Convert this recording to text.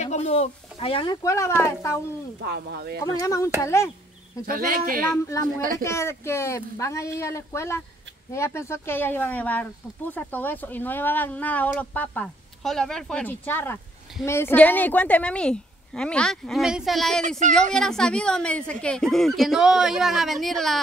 Como allá en la escuela va, está un... Vamos a ver. ¿Cómo se llama? Un chalet. Entonces las mujeres que van allí a la escuela, ella pensó que ellas iban a llevar pupusas, todo eso, y no llevaban nada, solo papas. Hola, a ver, fueron. Y chicharra. Me dice Jenny, cuénteme a mí. A mí. Ah, y me dice la Eddie, si yo hubiera sabido, me dice que no iban a venir.